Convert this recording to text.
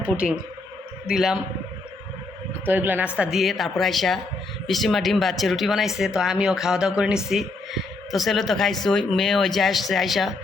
Pudding দিলাম। তো এগুলো নাস্তা দিয়ে তারপর আইসা বৃষ্টিমা ডিম ভাজছে, রুটি বানাইছে, তো আমিও খাওয়া দাওয়া করে নিচ্ছি। তো ছেলে তো খাইছি, ওই মেয়ে ওই যে আসছে আইসা।